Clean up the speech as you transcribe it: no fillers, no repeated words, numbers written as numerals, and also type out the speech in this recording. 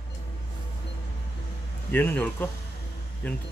얘는 열까? 얘는.